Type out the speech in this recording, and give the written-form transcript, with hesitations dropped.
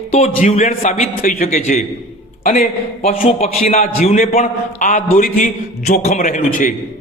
તો જીવલેણ સાબિત થઈ શકે છે અને પશુ પક્ષીના જીવને પણ આ દોરીથી જોખમ રહેલું છે.